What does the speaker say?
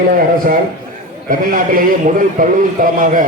அரசால் தமிழ்நாட்டிலேயே முதல் பல்லுயிர் தலமாக.